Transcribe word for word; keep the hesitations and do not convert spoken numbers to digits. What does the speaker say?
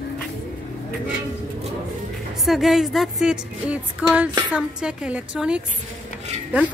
So guys, that's it. It's called Samtech Electronics. Don't